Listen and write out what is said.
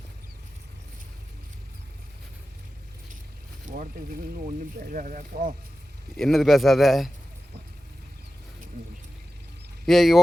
போகிறதுக்கு ஒன்றும் பேசாத போ. என்னது பேசாத? ஏ.